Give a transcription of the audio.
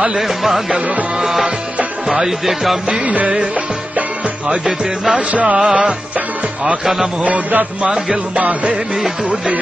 Ale mangelma. Hayde kamniye, hayde te naša, akana mo dad mangel ma hem i gudi.